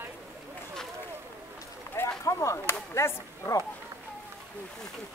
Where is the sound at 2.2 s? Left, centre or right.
Left.